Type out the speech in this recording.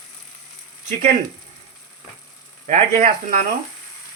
Chicken add చేసేస్తున్నాను.